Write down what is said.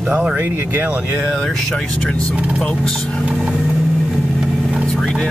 $1.80 a gallon. Yeah, they're shystering some folks. 3